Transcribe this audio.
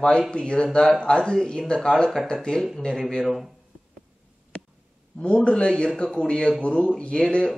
வாய்ப்பு இருந்தால் அது இந்த காலகட்டத்தில் நிறைவேறும். 3ல இருக்கக்கூடிய குரு 7,